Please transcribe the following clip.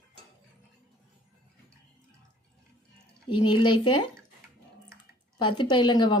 ఈ నీళ్ళైతే పత్తి పైలంగా.